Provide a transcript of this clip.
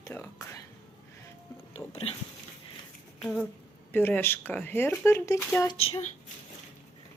Так, ну, добре. Пюрешка Гербер дитяча.